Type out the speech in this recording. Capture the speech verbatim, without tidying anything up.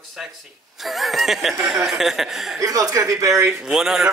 Sexy. Even though it's gonna be buried. one hundred.